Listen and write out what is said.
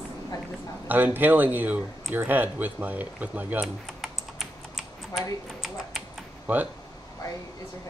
How did this happen? I'm impaling you, your head, with my gun. Why do what? What? Why is your head?